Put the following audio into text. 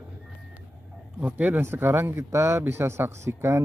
Oke, dan sekarang kita bisa saksikan